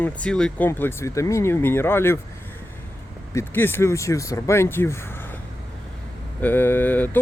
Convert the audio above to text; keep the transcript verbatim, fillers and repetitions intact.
Цілий комплекс вітамінів, мінералів, підкислювачів, сорбентів. Е,